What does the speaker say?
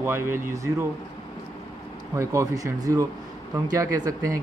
Y value 0, y coefficient 0। तो हम क्या कह सकते हैं?